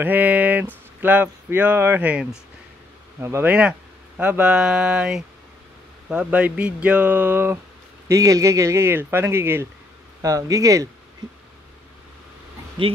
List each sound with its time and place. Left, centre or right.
0.0 s speech: centre